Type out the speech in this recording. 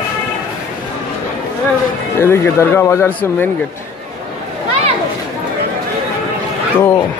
ये देखिए दरगाह बाजार से मेन गेट। तो।